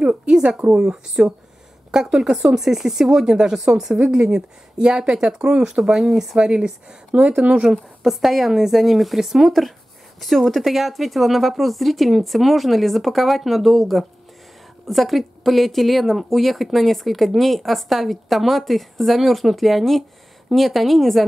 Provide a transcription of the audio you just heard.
И закрою все. Как только солнце, если сегодня даже солнце выглянет, я опять открою, чтобы они не сварились. Но это нужен постоянный за ними присмотр. Все, вот это я ответила на вопрос зрительницы, можно ли запаковать надолго, закрыть полиэтиленом, уехать на несколько дней, оставить томаты, замерзнут ли они. Нет, они не замерзнут.